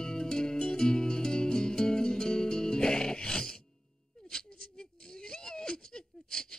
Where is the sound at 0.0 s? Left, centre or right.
Centre.